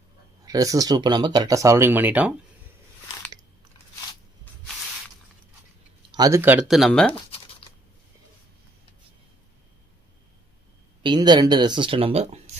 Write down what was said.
Resistor இப்போ நம்ம கரெக்டாக சால்டிங் பண்ணிட்டோம். அதுக்கு அடுத்து நம்ம இந்த ரெண்டு ரெசிஸ்டர் நம்ம